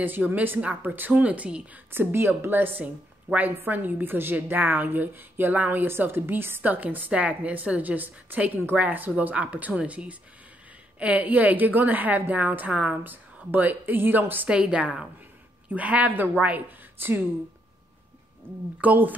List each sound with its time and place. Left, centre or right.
0.0 s a woman's voice: right
0.6 s a woman's voice: right
0.9 s a woman's voice: right
1.2 s a woman's voice: right
1.9 s a woman's voice: right
6.6 s a woman's voice: right
14.5 s a woman's voice: right
17.0 s a woman's voice: right
18.8 s a woman's voice: right